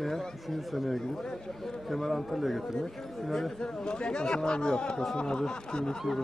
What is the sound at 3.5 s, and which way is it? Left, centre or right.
Speech, centre.